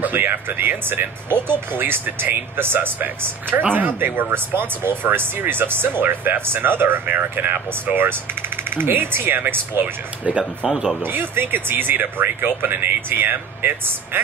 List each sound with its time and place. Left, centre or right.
0.0 s speech: right
10.3 s speech: right
10.7 s speech: centre
11.0 s speech: right